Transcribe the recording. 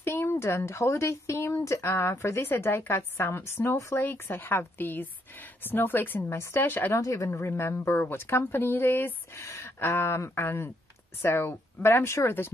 themed and holiday themed. For this I die cut some snowflakes. I have these snowflakes in my stash. I don't even remember what company it is, but I'm sure that